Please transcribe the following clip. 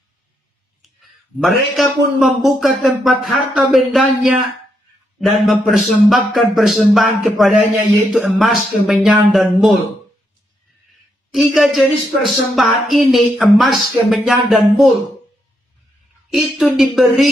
Mereka pun membuka tempat harta bendanya dan mempersembahkan persembahan kepadanya, yaitu emas, kemenyan, dan mur. Tiga jenis persembahan ini, emas, kemenyan, dan mur, itu diberi.